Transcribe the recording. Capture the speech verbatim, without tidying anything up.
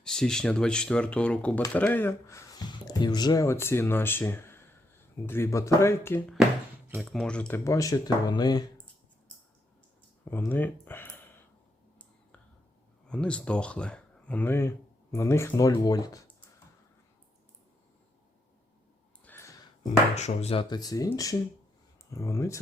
Січня двадцять четвертого року батарея. І вже оці наші дві батарейки, як можете бачити, вони, вони, вони здохли. Вони, на них нуль вольт. Якщо взяти ці інші, вони.